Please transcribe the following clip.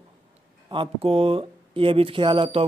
आपको ये भी ख्याल आता।